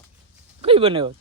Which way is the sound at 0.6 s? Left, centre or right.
Centre.